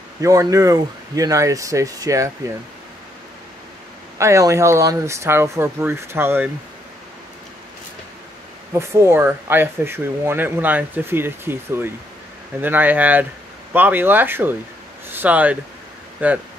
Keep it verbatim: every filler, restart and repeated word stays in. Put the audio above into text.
Your new United States Champion. I only held on to this title for a brief time before I officially won it when I defeated Keith Lee. And then I had Bobby Lashley decide that